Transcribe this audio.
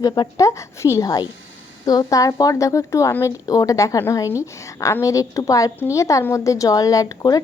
ব্যাপারটা ফিল হয়। তো তারপর দেখো একটু আমের, ওটা দেখানো হয়নি, আমের একটু পাল্প নিয়ে তার মধ্যে জল অ্যাড করে।